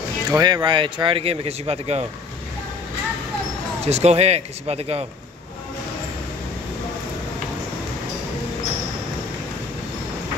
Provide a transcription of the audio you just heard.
Go ahead, Ryan. Try it again because you're about to go. Just go ahead because you're about to go.